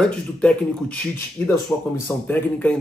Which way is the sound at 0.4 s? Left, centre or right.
Centre.